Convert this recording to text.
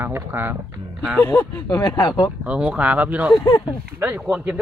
หกขา ห้าหก บ่แม่นห้าหก เออ หกขาครับพี่น้อง แล้วสิความเตรียม